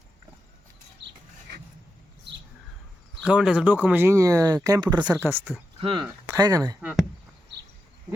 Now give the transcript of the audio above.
गवंड्याचं डोकं म्हणजे कॅम्प्युटर सारखं असतं. आहे का नाही?